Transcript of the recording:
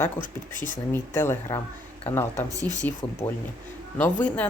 Також підпишіться на мій телеграм-канал, там всі-всі футбольні новини.